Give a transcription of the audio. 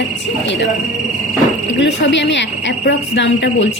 এই দেখো, এগুলো সবই আমি অ্যাপ্রক্স দামটা বলছি।